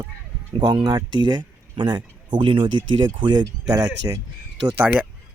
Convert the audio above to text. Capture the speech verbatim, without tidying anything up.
গঙ্গার তীরে, মানে হুগলি নদীর তীরে ঘুরে বেড়াচ্ছে। তো তারই।